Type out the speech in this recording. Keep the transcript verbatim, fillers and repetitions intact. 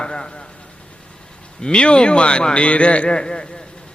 မြို့မှာနေတဲ့။